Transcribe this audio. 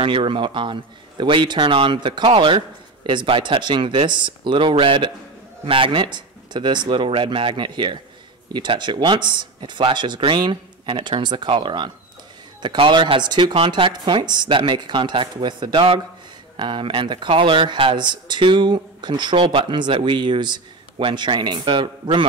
Turn your remote on. The way you turn on the collar is by touching this little red magnet to this little red magnet here. You touch it once, it flashes green, and it turns the collar on. The collar has two contact points that make contact with the dog, and the collar has two control buttons that we use when training. The remote.